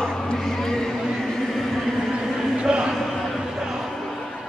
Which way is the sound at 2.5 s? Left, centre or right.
Centre.